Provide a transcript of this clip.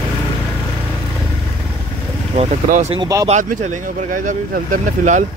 Water crossing बाद में चलेंगे ऊपर गाइस, अभी चलते हैं अपने फिलहाल।